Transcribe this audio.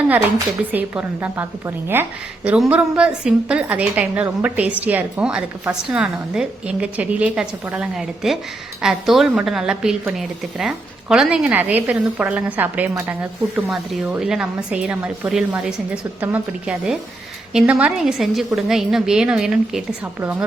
புடலங்காய் ரிங்ஸ் எப்படி செய்ய போகிறோன்னு தான் பார்க்க போகிறீங்க. இது ரொம்ப ரொம்ப சிம்பிள், அதே டைமில் ரொம்ப டேஸ்டியாக இருக்கும். அதுக்கு ஃபஸ்ட்டு நான் வந்து எங்கள் செடியிலே காய்ச்ச புடலங்காய் எடுத்து தோல் மட்டும் நல்லா பீல் பண்ணி எடுத்துக்கிறேன். குழந்தைங்க நிறைய பேர் வந்து புடலங்காய் சாப்பிடவே மாட்டாங்க. கூட்டு மாதிரியோ இல்லை நம்ம செய்கிற மாதிரி பொரியல் மாதிரியோ செஞ்சால் சுத்தமாக பிடிக்காது. இந்த மாதிரி நீங்கள் செஞ்சு கொடுங்க, இன்னும் வேணும் வேணும்னு கேட்டு சாப்பிடுவாங்க.